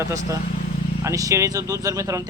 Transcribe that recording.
असतं. आणि शेळीचं दूध जर मित्रांनो.